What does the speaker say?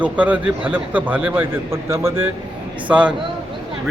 लोकांना जी भाले, फक्त भाले माहिती आहेत, पण त्यामध्ये सांग.